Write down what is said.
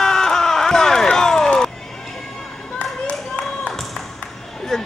There you go.